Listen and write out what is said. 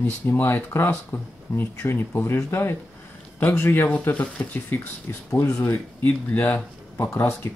Не снимает краску, ничего не повреждает. Также я вот этот Patafix использую и для покраски